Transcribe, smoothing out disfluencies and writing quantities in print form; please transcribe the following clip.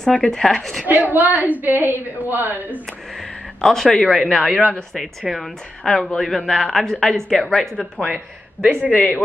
It's not a catastrophe. It was, babe, it was. I'll show you right now. You don't have to stay tuned. I don't believe in that. I just get right to the point. Basically,